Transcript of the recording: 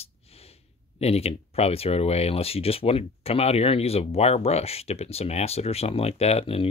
Then you can probably throw it away unless you just want to come out here and use a wire brush, dip it in some acid or something like that, and then